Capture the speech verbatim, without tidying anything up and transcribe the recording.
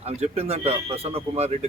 ఆమె చెప్పిందంట ప్రసన్న కుమార్ రెడ్డి.